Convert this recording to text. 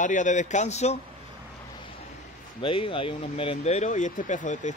Área de descanso. ¿Veis? Hay unos merenderos y este pedazo de